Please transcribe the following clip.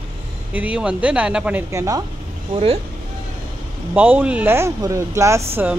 இதையும் வந்து நான் என்ன பண்ணியிருக்கேன்னா ஒரு பவுலில் ஒரு கிளாஸ்.